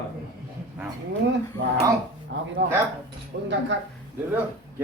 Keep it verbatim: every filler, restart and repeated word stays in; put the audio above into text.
เอา อืม เอา เอาพี่น้อง ครับ เบิ่งคัก เร็วๆ